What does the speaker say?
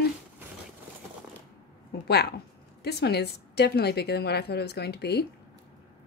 Wow, this one is definitely bigger than what I thought it was going to be.